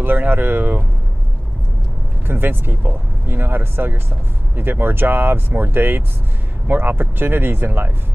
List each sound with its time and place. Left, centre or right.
0.0 s speech: right
2.2 s speech: right